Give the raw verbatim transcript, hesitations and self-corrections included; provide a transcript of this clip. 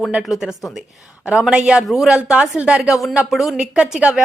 ఉన్నట్లు తెలుస్తుంది. రమణయ్య రూరల్ తహసీల్దార్గా ఉన్నప్పుడు నిక్కచ్చిగా.